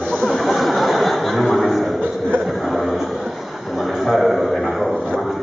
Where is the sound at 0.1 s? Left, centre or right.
Centre.